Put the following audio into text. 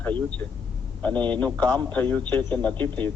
થયું છે અને એનું કામ થયું છે કે નથી થયું.